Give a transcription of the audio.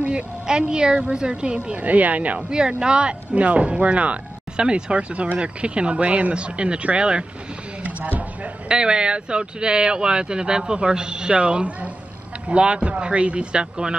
End year reserve champion. Yeah, I know. We are not. No, we're not. Somebody's horse is over there kicking away in the trailer. Anyway, so today it was an eventful horse show. Lots of crazy stuff going on.